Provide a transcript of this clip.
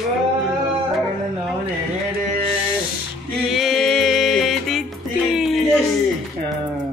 Ye, titi.